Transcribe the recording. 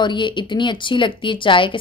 और ये इतनी अच्छी लगती है चाय के।